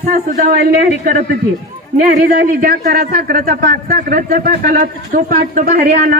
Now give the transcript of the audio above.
सासू जावायला न्याहारी करत होती. न्याहारी झाली, ज्या करा साखरेचा पाक, साखरेच्या पाकाला तो पाक तो भारी आणा.